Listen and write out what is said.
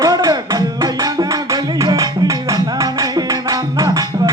வெள்ளையன வெளியேற்றி தன்னானே நான்னா.